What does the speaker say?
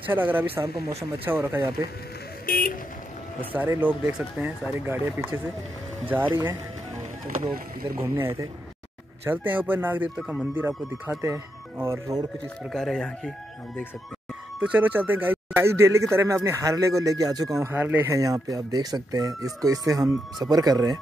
अच्छा लग रहा है अभी शाम का मौसम अच्छा हो रखा है यहाँ पे। और सारे लोग देख सकते हैं, सारी गाड़ियाँ पीछे से जा रही हैं और सब लोग इधर घूमने आए थे। चलते हैं ऊपर नाग देवता का मंदिर आपको दिखाते हैं। और रोड कुछ इस प्रकार है यहाँ की, आप देख सकते हैं। तो चलो चलते हैं guys. Guys daily की तरह मैं अपनी हार्ले को लेके आ चुका हूँ। हार्ले है यहाँ पे, आप देख सकते हैं इसको, इससे हम सफ़र कर रहे हैं।